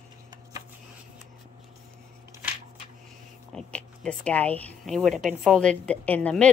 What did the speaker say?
Like this guy, he would have been folded in the middle.